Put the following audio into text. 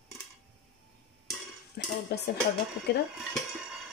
نحاول بس نحركه كده.